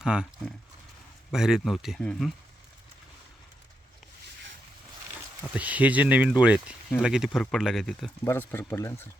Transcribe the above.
हां, बाहेर येत नव्हते. हं. आता हे जे नवीन डोळे आहेत, ह्याला किती फरक पडला काय तिथं? बराच फरक पडला ना सर.